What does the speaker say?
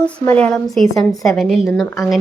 Malayalam season 7-ൽ നിന്നും അങ്ങനെ.